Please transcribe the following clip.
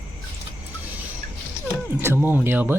ชั่วโมงเดียวเบิด